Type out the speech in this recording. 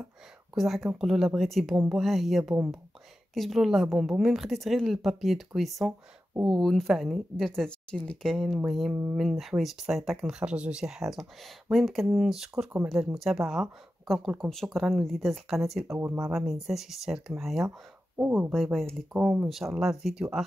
كل ساعة كنقولوا لها بغيتي بومبو، ها هي بونبون، كيجبروا الله بونبو. المهم خديت غير ال papier de cuisson ونفعني، درت هادشي اللي كاين. المهم من حوايج بسيطة كنخرجوا شي حاجة. المهم كنشكركم على المتابعة وكنقول لكم شكرا. اللي داز لقناتي لأول مرة ما ينساش يشترك معايا، و bye bye عليكم، وان شاء الله فيديو آخر.